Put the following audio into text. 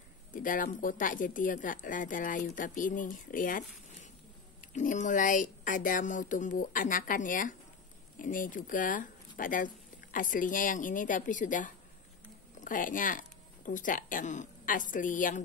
Di dalam kotak jadi agak rada layu. Tapi ini lihat, ini mulai ada mau tumbuh anakan ya. Ini juga padahal aslinya yang ini, tapi sudah kayaknya rusak yang asli yang.